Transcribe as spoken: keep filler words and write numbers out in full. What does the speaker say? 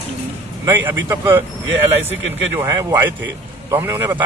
नहीं, अभी तक ये L I C के इनके जो हैं वो आए थे, तो हमने उन्हें बताया।